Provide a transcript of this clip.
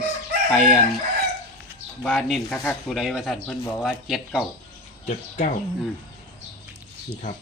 ไปอันว่าเน้นคักๆตัวใดว่าท่านเพิ่นบอกว่า79 79 อืม นี่ครับ